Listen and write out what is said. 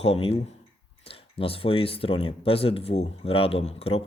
Uruchomił na swojej stronie pzwradom.